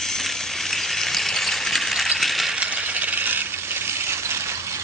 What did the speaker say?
(no speech)